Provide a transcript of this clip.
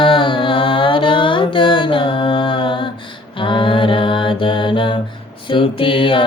ఆరాధన, ఆరాధన, స్తుతి.